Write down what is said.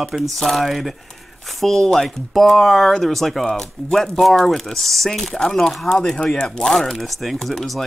Up inside, full like bar. There was like a wet bar with a sink. I don't know how the hell you have water in this thing because it was